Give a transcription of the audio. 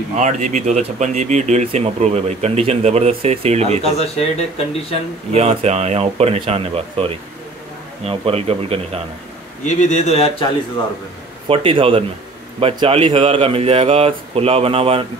8 GB 256 GB dual SIM approve है भाई, condition ज़बरदस्त है, सील्ड भी हल्का सा शेड है, कंडीशन। यहाँ से, हाँ, यहाँ ऊपर निशान है बस, सॉरी, यहाँ ऊपर हल्का फुल्का निशान है। ये भी दे दो यार 40,000 रुपये में। 40,000 में बस 40,000 का मिल जाएगा, खुला बना हुआ।